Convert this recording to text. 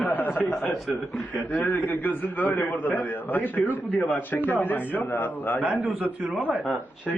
Çek saçları dikkat çek. Gözün böyle burada duruyor. Bak, Peruk mu diye baktım da aman yok. Rahat, Ben de uzatıyorum ama Ha, çek.